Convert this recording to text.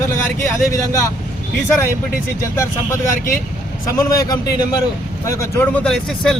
గారికి, అదేవిధంగా పీసర ఎంపీటీసీ జల్తార్ సంపత్ గారికి, సమన్వయ కమిటీ నెంబరు మా యొక్క జోడుముంతల ఎస్ఎస్ఎల్.